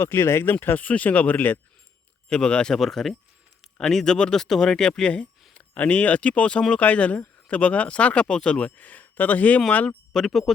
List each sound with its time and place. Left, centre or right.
0.0 s speech: left
0.6 s speech: left
2.3 s speech: centre
2.7 s speech: centre; by 9.6 s left
10.1 s speech: centre